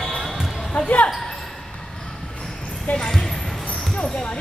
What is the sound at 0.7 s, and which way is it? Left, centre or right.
Basketball bounce, left.